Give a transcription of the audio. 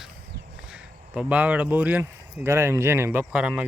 તો બાવળ બહુ રહ્યો ને ગરાય એમ છે ને બફારામાં.